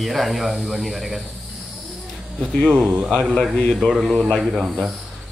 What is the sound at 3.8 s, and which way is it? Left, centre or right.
Speech, centre.